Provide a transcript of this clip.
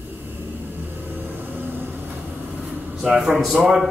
So from the side,